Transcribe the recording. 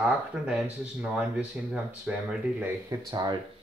8 und 1 ist 9. Wir sehen, wir haben zweimal die gleiche Zahl.